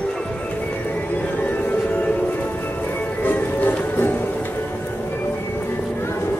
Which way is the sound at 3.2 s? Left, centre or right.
Left.